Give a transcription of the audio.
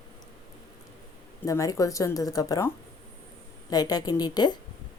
இந்த மாதிரி கொதிச்சு வந்ததுக்கப்புறம் லைட்டாக கிண்டிட்டு.